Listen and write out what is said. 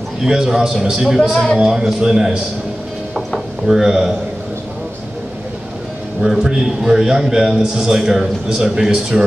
You guys are awesome. I see people sing along. That's really nice. We're a young band. This is our biggest tour.